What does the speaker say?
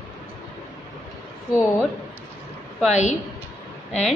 4, 5 and.